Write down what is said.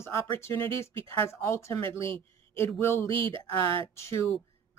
Opportunities, because ultimately it will lead to